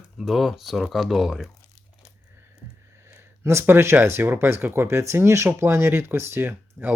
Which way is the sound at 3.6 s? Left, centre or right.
Right.